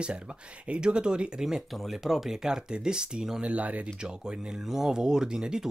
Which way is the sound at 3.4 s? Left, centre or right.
Right.